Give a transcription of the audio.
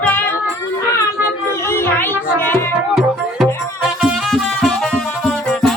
আইছে।